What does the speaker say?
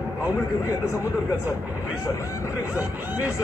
அவங்களுக்கு இதுக்கு எந்த சம்மந்தம் இருக்காது sir. Please sir, விட்டுருங்க sir, please.